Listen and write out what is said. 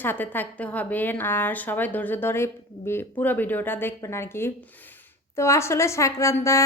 সাথে থাকতে হবেন আর সবাই ধৈর্য ধরে পুরো ভিডিওটা দেখবেন আর কি। তো আসলে শাক রান্দা।